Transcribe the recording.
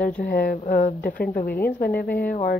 जो है different pavilions बने हुए हैं और।